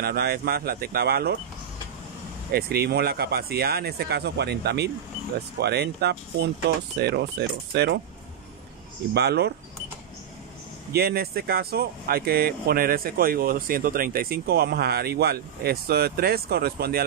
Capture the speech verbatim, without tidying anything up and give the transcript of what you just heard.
Una vez más la tecla valor. Escribimos la capacidad, en este caso cuarenta mil, entonces cuarenta punto cero cero cero y valor. Y en este caso hay que poner ese código ciento treinta y cinco, vamos a dejar igual. Esto de tres corresponde a